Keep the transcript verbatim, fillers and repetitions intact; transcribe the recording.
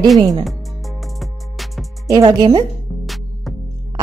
වීම. ඒ වගේම.